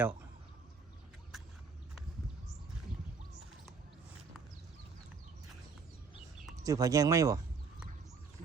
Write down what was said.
ว ซื้อผ้าแยงไหมบ่